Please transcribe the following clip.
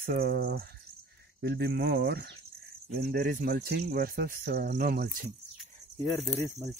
Will be more when there is mulching versus no mulching. Here there is mulching.